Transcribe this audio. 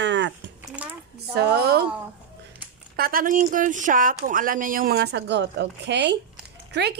So, tatanungin ko siya kung alam niya yung mga sagot, okay? Tricky.